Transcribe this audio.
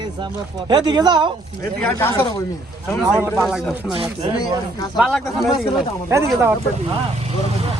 এদিকে যাও। আমার তো ভালো লাগতেছে না, ভালো লাগতেছে না, এদিকে যাও, এদিকে যাও।